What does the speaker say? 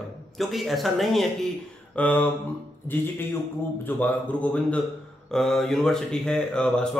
क्योंकि ऐसा नहीं है कि GGTU को जो गुरु गोविंद यूनिवर्सिटी है।